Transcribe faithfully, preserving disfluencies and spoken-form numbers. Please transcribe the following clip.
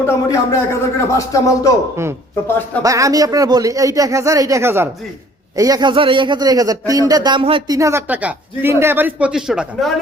মোটামুটি আমরা এক হাজার করে পাঁচটা মাল তো তো পাঁচটা। ভাই, আমি আপনার বলি, এইটা এক হাজার, এইটা এক হাজার, জি। এই এক হাজার, এই এক হাজার, এক হাজার, তিনটা দাম হয় তিন হাজার টাকা, তিনটা এভারেজ পঁচিশশো টাকা। না।